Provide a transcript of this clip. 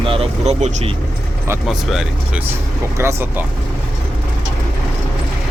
На робочій атмосфері. Тобто красота.